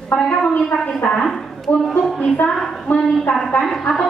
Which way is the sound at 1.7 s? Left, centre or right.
Left.